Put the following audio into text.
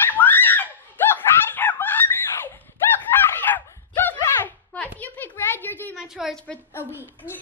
Go cry to your mommy! Go cry to your... Go cry! What? If you pick red, you're doing my chores for a week.